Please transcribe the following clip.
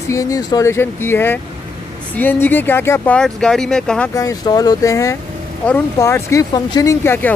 CNG installation की है, CNG के क्या क्या पार्ट्स गाड़ी में कहाँ कहाँ इंस्टॉल होते हैं और उन पार्ट्स की फंक्शनिंग क्या क्या।